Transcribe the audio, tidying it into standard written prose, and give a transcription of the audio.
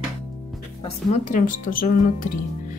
Посмотрим, что же внутри.